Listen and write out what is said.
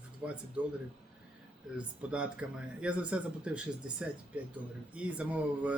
20 доларів з податками. Я за все заплатив 65 доларів. І замовив.